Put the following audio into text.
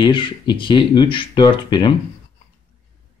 1, 2, 3, 4 birim.